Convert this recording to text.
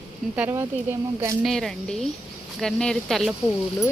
తర్వాత ఇదేమో గన్నేరు అండి, గన్నేరు తెల్ల పువ్వులు.